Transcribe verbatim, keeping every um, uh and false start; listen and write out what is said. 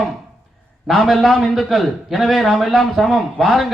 நாம் எல்லாம் இந்துக்கள், எனவே நாம் எல்லாம் சமம், வாருங்கள்.